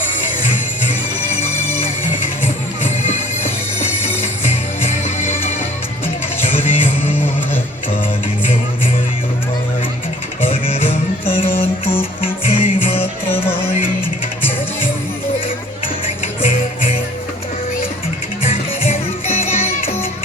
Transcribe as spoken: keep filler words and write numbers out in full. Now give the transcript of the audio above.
ചൊരിയും മുലപ്പാലിനോർമ്മയുമായി പകരം തരാൻ കൂപ്പുകൈ മാത്രമായി. ചൊരിയും മുലപ്പാലിനോർമ്മയുമായി പകരം തരാൻ.